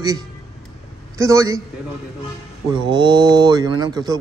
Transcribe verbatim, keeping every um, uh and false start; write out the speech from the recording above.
Thế thôi gì? Thế thôi, thế thôi. Ui ôi, hôm nay năm kiểu thơm.